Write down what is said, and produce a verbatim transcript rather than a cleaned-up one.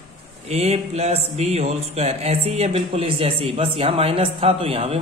A plus B whole square, ऐसी ही है बिल्कुल इस जैसी, बस यहाँ माइनस था तो यहाँ भी।